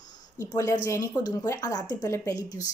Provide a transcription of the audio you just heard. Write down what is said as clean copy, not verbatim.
Ipoallergenico, dunque adatte per le pelli più